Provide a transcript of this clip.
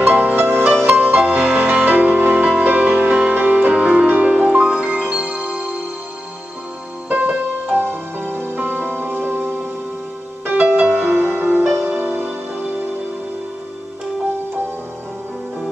(no speech)